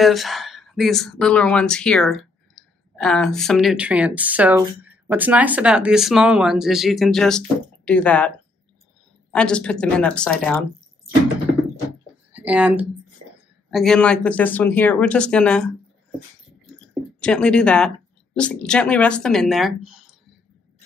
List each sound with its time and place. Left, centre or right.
0.0 s speech: centre
9.3 s speech: centre
12.3 s speech: centre
17.2 s speech: centre